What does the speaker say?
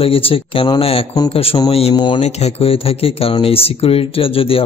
লেগেছে, কেননা এখনকার সময় ইমো অনেক হ্যাক হয়ে থাকে। কারণ এই সিকিউরিটিটা যদি